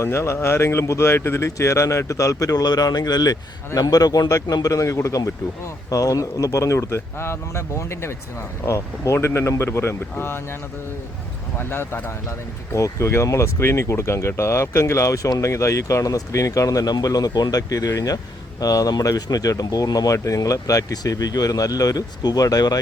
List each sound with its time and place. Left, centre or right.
0.0 s speech: left